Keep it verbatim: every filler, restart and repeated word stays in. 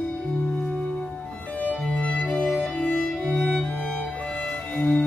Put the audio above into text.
(no speech)